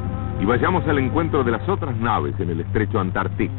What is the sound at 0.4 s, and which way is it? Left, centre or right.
Speech, right.